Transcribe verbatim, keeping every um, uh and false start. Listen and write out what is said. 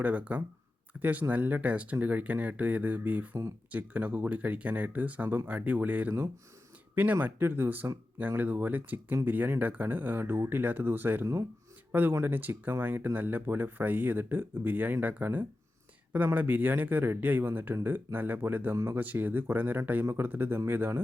ഇവിടെ വെക്കാം. അത്യാവശ്യം നല്ല ടേസ്റ്റ് ഉണ്ട് കഴിക്കാനായിട്ട്. ഇത് ബീഫും ചിക്കനൊക്കെ കൂടി കഴിക്കാനായിട്ട് സംഭവം അടിപൊളിയായിരുന്നു. പിന്നെ മറ്റൊരു ദിവസം ഞങ്ങളിതുപോലെ ചിക്കൻ ബിരിയാണി ഉണ്ടാക്കുകയാണ്. ഡ്യൂട്ടി ഇല്ലാത്ത ദിവസമായിരുന്നു. അപ്പോൾ അതുകൊണ്ട് തന്നെ ചിക്കൻ വാങ്ങിയിട്ട് നല്ല പോലെ ഫ്രൈ ചെയ്തിട്ട് ബിരിയാണി ഉണ്ടാക്കുകയാണ്. അപ്പോൾ നമ്മളെ ബിരിയാണിയൊക്കെ റെഡിയായി വന്നിട്ടുണ്ട്. നല്ല പോലെ ദമ്മൊക്കെ ചെയ്ത് കുറേ നേരം ടൈമൊക്കെ എടുത്തിട്ട് ദം ചെയ്താണ്.